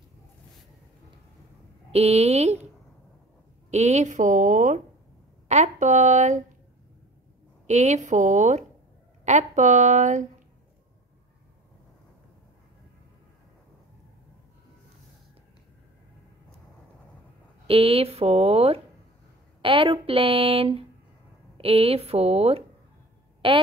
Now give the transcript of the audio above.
A for apple. A for apple. A for aeroplane. A for